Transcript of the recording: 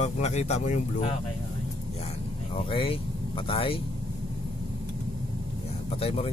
Pag nakita mo yung blue. Okay. Yan. Okay. Patay. Yan. Patay mo rin.